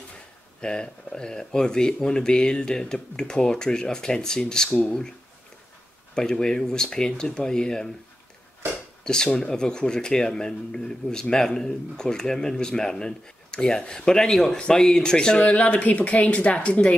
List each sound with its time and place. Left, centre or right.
0.6 s speech: centre
6.1 s speech: centre
9.0 s speech: centre
15.4 s a woman's voice: left